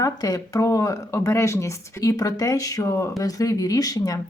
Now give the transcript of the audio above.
Про обережність і про те, що важливі рішення.